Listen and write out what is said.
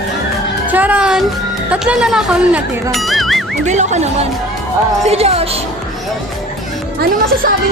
Charan! Tatlo na lang kami natira. Magalaw ka naman. Si Josh! Ano masasabi?